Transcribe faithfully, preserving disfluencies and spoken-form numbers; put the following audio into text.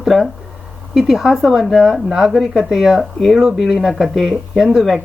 ಉತ್ತರ, ಇತಿಹಾಸವನ್ನು ನಾಗರಿಕತೆಯ ಏಳು ಬೀಳಿನ ಕತೆ ಎಂದು ವ್ಯಾಖ್ಯಾನಿಸಲಾಗಿದೆ.